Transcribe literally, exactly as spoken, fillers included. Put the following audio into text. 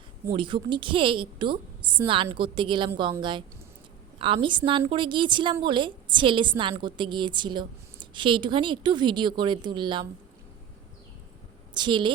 মুড়ি ঘুগনি খেয়ে একটু স্নান করতে গেলাম গঙ্গায়। আমি স্নান করে গিয়েছিলাম বলে ছেলে স্নান করতে গিয়েছিল, সেইটুখানি একটু ভিডিও করে তুললাম। ছেলে।